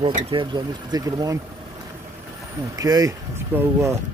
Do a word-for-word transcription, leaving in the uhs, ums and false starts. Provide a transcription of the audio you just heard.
Broken tabs on this particular one. Okay, let's go. Uh,